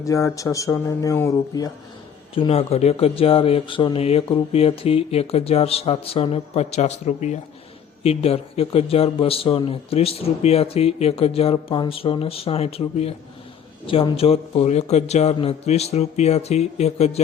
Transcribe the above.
1690 રૂપિયા. જુનાગઢ 1101 રૂપિયાથી 1750 રૂપિયા. ઈડર 1230 રૂપિયાથી 1560 રૂપિયા. જામજોધપુર 1030 રૂપિયાથી 1000.